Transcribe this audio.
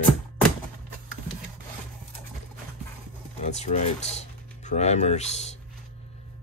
That's right. Primers.